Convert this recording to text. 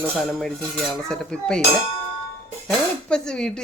സാധനം മേടിച്ചും ചെയ്യാനുള്ള സെറ്റപ്പ് ഇപ്പം ഇല്ല. ഞങ്ങളിപ്പം വീട്ടിൽ.